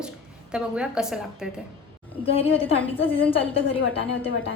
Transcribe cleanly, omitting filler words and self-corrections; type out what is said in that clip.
तर बघूया कसं लागतंय ते. घरी होते, थंडीचा सीझन चालू, तर घरी वाटाणे होते, वाटाणे.